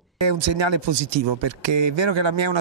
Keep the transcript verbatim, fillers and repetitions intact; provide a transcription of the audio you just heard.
È un segnale positivo perché è vero che la mia è una